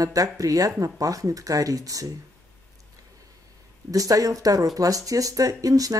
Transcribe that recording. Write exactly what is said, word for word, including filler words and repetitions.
Так приятно пахнет корицей. Достаем второй пласт теста и начинаем.